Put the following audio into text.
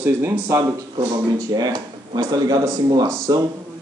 Vocês nem sabem o que provavelmente é, mas está ligado à simulação.